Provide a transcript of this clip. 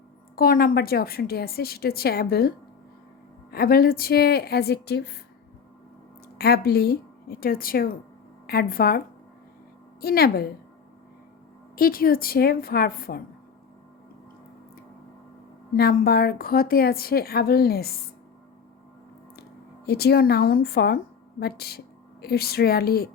ক নাম্বার যে অপশনটি আছে সেটা হচ্ছে অ্যাবল। অ্যাবল হচ্ছে অ্যাডজেক্টিভ, অ্যাবলি এটা হচ্ছে অ্যাডভার্ব, ইনেবল এটি হচ্ছে verb form. Number ঘতে আছে অ্যাবলনেস, এটিও noun form, but it's really.